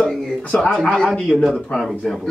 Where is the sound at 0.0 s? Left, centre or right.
Centre.